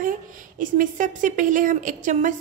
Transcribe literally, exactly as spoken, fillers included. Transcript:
है। इसमें सबसे पहले हम एक चम्मच।